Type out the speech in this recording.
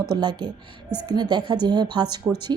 মতো লাগে। স্ক্রিনে দেখা যেভাবে ভাঁজ করছি।